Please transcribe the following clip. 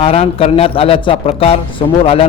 मारहाण करण्यात आल्याचा प्रकार समोर आल्या.